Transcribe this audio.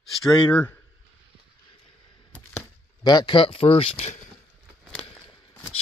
Straighter. That cut first.